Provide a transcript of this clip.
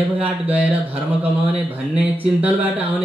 देवघाट गएर धर्म कमाउने भन्ने चिन्तनबाट आउने।